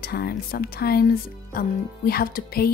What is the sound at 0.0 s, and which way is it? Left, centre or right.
Speech, left.